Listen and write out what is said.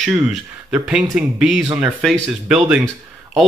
Shoes. They're painting bees on their faces, buildings. All.